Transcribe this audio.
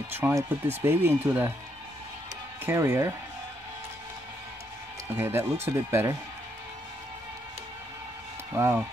Try put this baby into the carrier. Okay, that looks a bit better. Wow.